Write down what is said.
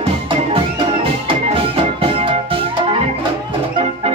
(no speech)